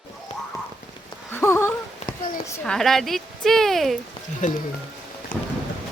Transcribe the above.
সাড়া দিচ্ছে। চলো।